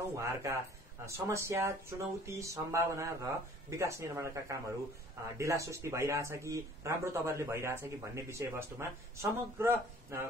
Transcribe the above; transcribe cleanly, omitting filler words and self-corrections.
उहाँहरूका समस्या, चुनौती, सम्भावना र विकास निर्माणका कामहरू ढिलासुस्ती भइरहेछ कि राम्रो तवरले भइरहेछ कि भन्ने विषयवस्तुमा समग्र।